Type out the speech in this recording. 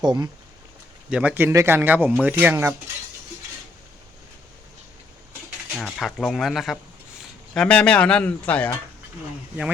ผม เดี๋ยวมากินด้วยกันครับผมมื้อเที่ยงครับ ผักลงแล้วนะครับ แล้วแม่ไม่เอานั่นใส่เหรอ ยังไม่